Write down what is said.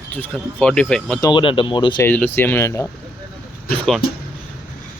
చూసుకోండి, 45 మొత్తం ఒకటి అంట. మూడు సైజులు సేమ్ అంట, చూసుకోండి.